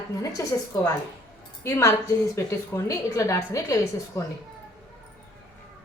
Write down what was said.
అనేది చేసేసుకోవాలి. ఇది మార్క్ చేసేసి పెట్టేసుకోండి. ఇట్లా డాట్స్ అని ఇట్లా వేసేసుకోండి.